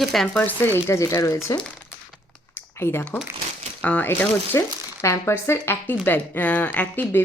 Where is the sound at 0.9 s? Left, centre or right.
Left.